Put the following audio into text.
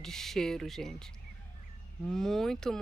De cheiro, gente. Muito,